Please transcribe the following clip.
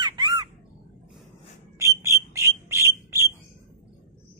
(no speech)